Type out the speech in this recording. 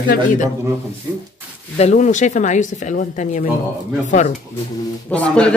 تسلم إيدك. برضه 150. ده لونه شايفه مع يوسف ألوان تانية منه. 150. فرو. بص كل ده.